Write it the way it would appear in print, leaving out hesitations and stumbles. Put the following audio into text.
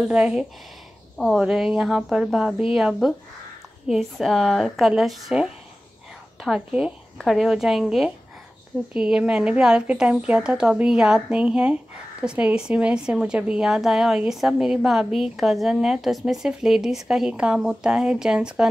रहे। और यहाँ पर भाभी अब ये कलश से उठा के खड़े हो जाएंगे, क्योंकि ये मैंने भी आरव के टाइम किया था तो अभी याद नहीं है, तो इसलिए इसी में से मुझे अभी याद आया। और ये सब मेरी भाभी कज़न है, तो इसमें सिर्फ लेडीज़ का ही काम होता है, जेंट्स का।